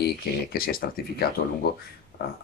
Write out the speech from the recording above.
Che si è stratificato a lungo.